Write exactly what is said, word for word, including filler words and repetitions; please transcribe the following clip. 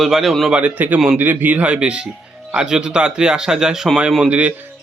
মঙ্গলবারে অন্য বারের থেকে মন্দিরে ভিড় হয় বেশি। আর যত তাড়াতাড়ি আসা যায় সময়ে মন্দিরে।